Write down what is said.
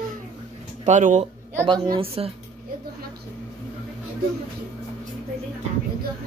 Parou a bagunça. Eu durmo aqui. Eu durmo aqui. Tô deitado. Eu durmo.